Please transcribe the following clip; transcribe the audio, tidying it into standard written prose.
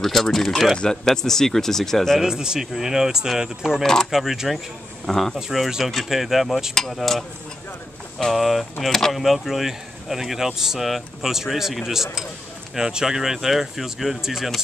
Recovery drink of choice. Yeah. That's the secret to success. That is the secret. You know, it's the poor man's recovery drink. Us rowers don't get paid that much, but you know, Chocolate milk really, I think it helps post-race. You can just, you know, chug it right there. Feels good. It's easy on the